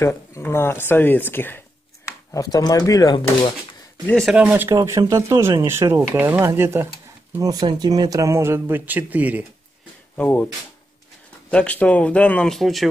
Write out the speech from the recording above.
На советских автомобилях было. Здесь рамочка, в общем-то, тоже не широкая. Она где-то, ну, сантиметра, может быть, 4. Вот. Так что в данном случае.